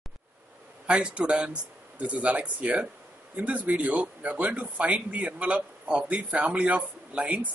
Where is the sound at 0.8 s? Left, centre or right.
Centre.